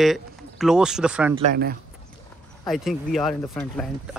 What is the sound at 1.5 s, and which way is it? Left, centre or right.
Speech, right.